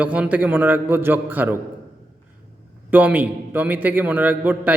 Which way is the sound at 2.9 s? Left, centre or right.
Centre.